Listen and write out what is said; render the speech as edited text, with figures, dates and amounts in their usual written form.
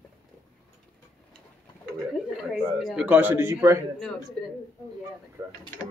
Where we at? 25, that's Hey, Carson, did you pray? No, it's been, yeah. Okay.